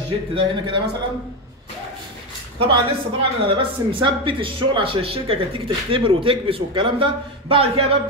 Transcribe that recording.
الجيت ده هنا كده مثلا. طبعا لسه طبعا أنا بس مثبت الشغل عشان الشركة كانت تيجي تختبر وتكبس والكلام ده. بعد كده ببدا.